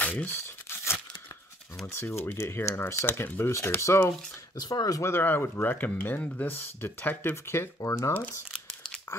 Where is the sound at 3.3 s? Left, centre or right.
Left.